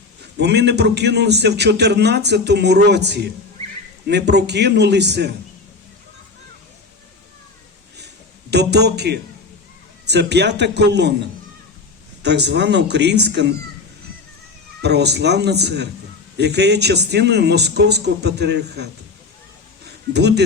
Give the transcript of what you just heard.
Бо ми не прокинулися в 14-му році. Не прокинулися. Допоки ця п'ята колона, так звана Українська православна церква, яка є частиною Московського патріархату, буде.